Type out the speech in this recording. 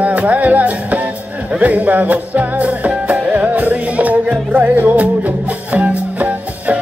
A bailar, ven a gozar el ritmo que traigo yo.